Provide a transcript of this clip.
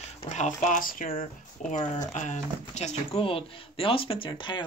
or Hal Foster or Chester Gould, they all spent their entire